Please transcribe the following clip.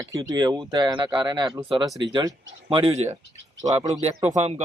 નાખ્યું હતું એવું, તો એના કારણે આટલું સરસ રિઝલ્ટ મળ્યું છે. તો આપણું બેક્ટો ફાર્મ.